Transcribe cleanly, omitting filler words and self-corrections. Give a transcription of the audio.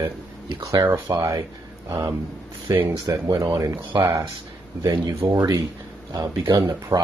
You clarify things that went on in class, then you've already begun the process.